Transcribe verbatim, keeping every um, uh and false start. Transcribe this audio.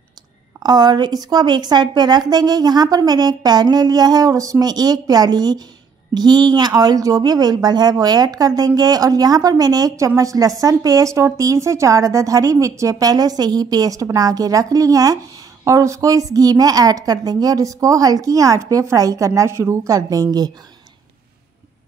और इसको अब एक साइड पे रख देंगे। यहाँ पर मैंने एक पैन ले लिया है और उसमें एक प्याली घी या ऑयल जो भी अवेलेबल है वो ऐड कर देंगे। और यहाँ पर मैंने एक चम्मच लहसुन पेस्ट और तीन से चार अदद हरी मिर्चें पहले से ही पेस्ट बना के रख ली हैं और उसको इस घी में ऐड कर देंगे और इसको हल्की आंच पे फ्राई करना शुरू कर देंगे।